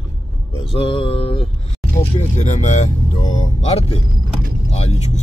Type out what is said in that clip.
Opět jedeme do Marty. Ádičku.